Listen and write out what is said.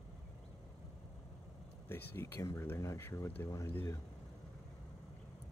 They see Kimber, they're not sure what they want to do.